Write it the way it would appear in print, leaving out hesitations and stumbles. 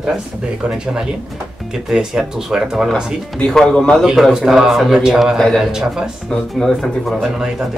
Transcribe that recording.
Atrás de Conexión Alien, que te decía tu suerte o algo así. Dijo algo malo, pero Y le al final salió gustaba una bien. Ya, ya, chava al ya. chafas. No, no des tanta información. Bueno, no hay tanta.